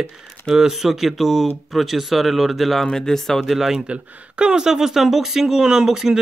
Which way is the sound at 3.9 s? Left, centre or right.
Right.